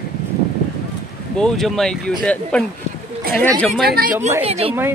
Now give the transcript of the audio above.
બહુ જમાઈ ગયું છે, પણ અહીંયા જમાઈ જમાઈ જમાઈ.